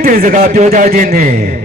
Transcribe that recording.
တင်စကားပြောကြားခြင်းနှင့်။